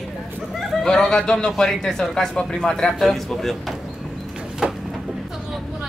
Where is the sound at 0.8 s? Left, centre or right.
Centre.